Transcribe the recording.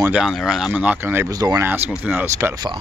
Going down there, right? I'm gonna knock on the neighbor's door and ask them if they know it's a pedophile.